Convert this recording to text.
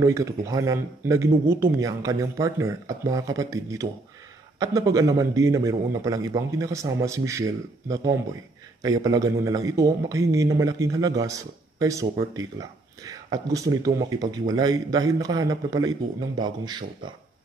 Katotohanan na ginugutom niya ang kanyang partner at mga kapatid nito. At napag-alaman din na mayroon na palang ibang kinakasama si Michelle na tomboy. Kaya pala ganun na lang ito makahingi ng malaking halaga kay Super Tekla. At gusto nitong makipaghiwalay dahil nakahanap na pala ito ng bagong syota.